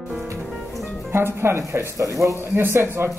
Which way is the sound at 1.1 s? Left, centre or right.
Right.